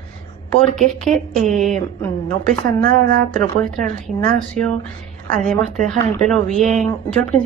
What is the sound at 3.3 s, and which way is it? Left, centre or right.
A woman's voice, centre.